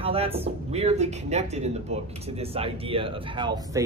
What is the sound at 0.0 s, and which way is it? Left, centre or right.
Speech, right.